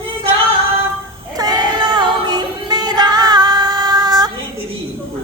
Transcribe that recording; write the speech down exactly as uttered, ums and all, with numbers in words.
텔롬입니다. 얘들이.